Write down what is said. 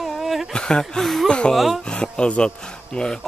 O Zot.